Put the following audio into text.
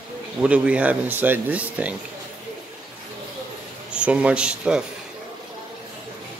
What do we have inside this tank? So much stuff.